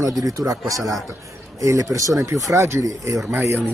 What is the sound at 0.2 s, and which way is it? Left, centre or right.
Speech, right.